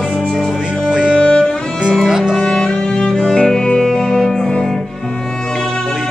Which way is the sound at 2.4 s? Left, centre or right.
Centre.